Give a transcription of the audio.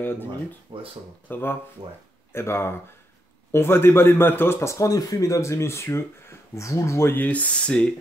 10 minutes. Ouais, ça va. Ça va? Ouais. Eh ben, on va déballer le matos parce qu'en effet, mesdames et messieurs, vous le voyez, c'est